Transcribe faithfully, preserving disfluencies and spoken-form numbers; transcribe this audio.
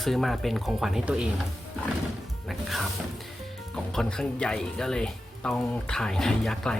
ซื้อมาเป็นของขวัญให้ตัวเอง นะครับ กล่องค่อนข้างใหญ่ก็เลยต้องถ่ายระยะไกล